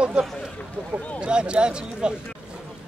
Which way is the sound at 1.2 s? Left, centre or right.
Centre.